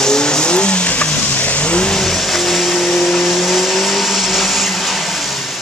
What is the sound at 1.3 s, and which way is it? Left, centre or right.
Vehicle, left.